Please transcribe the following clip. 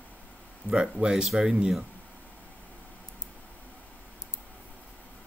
Where it's very near.